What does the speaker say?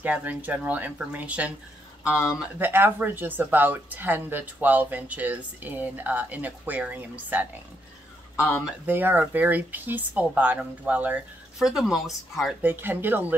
Gathering general information. The average is about 10 to 12 inches in an aquarium setting. They are a very peaceful bottom dweller. For the most part, they can get a little